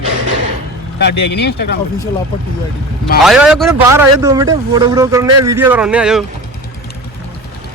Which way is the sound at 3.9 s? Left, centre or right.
Centre.